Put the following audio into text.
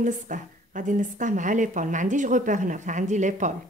غادي نلصقه مع l'épaule، ما عنديش repère هنا، عندي l'épaule.